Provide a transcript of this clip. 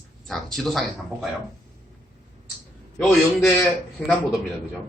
자, 지도상에서 한번 볼까요? 요 영대 횡단보도입니다. 그죠?